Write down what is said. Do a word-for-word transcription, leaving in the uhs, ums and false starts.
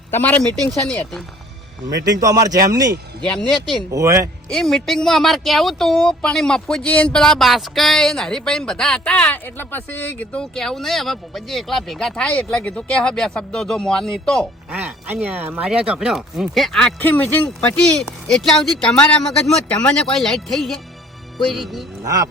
તમારે મીટિંગ શેની હતી? મીટિંગ તો અમારે જેમની. જેમની હતી ને? ઓવે. એ મીટિંગમાં અમારે કેવું તું, પણ એ મફુજી ને પેલા બાસ્કઈ ને હરીભાઈ ને બધા હતા, એટલે પછી કીધું કેવું નહીં. હવે ભૂપતજી એકલા ભેગા થાય એટલે કીધું કે હા, બે શબ્દો જો મોની તો. હા, અને મારે તો ભણો કે આખી મીટિંગ પતી એટલા સુધી તમારા મગજમાં તમને કોઈ લાઈટ થઈ છે કોઈ રીતની? ના.